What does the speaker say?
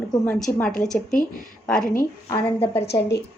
మంచి మాటలు చెప్పి వారిని ఆనందపరచండి.